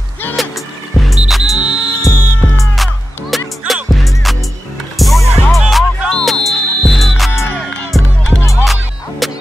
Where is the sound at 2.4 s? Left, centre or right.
Left.